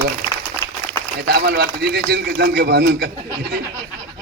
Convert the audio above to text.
नाही तर आम्हाला वाटतं दिदी चिंत जंक बांधून का.